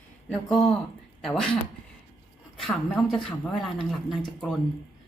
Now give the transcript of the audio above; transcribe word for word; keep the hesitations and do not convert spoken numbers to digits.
แล้วก็แต่ว่า ขำแม่อ้อมจะขำว่าเวลานางหลับนางจะกรน